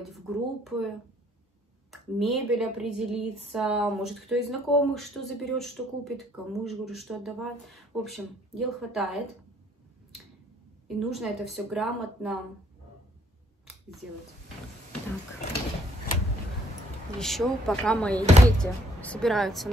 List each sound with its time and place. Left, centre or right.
0.1 s speech: centre
1.9 s speech: centre
10.9 s speech: centre
17.2 s speech: centre
18.2 s speech: centre
18.6 s speech: centre